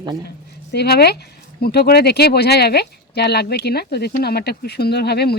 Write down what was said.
তো এইভাবে মুঠো করে দেখেই বোঝা যাবে যা লাগবে কিনা। তো দেখুন আমারটা খুব সুন্দরভাবে।